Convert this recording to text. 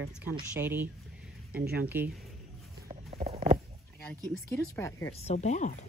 It's kind of shady and junky. But I gotta keep mosquito sprout here. It's so bad.